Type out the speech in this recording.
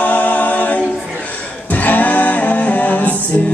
Passing.